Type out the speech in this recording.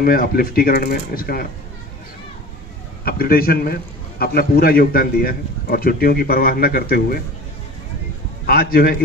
में, अपलिफ्टीकरण में, इसका अपग्रेडेशन में अपना पूरा योगदान दिया है और छुट्टियों की परवाह न करते हुए आज जो है।